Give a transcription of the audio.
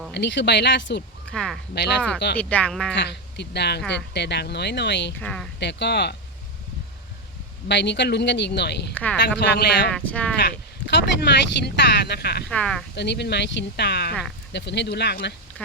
อันนี้คือใบล่าสุด ค่ะ ใบล่าสุดก็ ติดด่างมา ค่ะ ติดด่าง ค่ะ แต่ด่างน้อยหน่อย ค่ะ แต่ก็ ใบนี้ก็ลุ้นกันอีกหน่อย ค่ะ ตั้งท้องแล้ว กำลังมาใช่ ค่ะเขาเป็นไม้ชิ้นตานะคะ ค่ะ ตัวนี้เป็นไม้ชิ้นตา ค่ะ เดี๋ยวฝนให้ดูรากนะ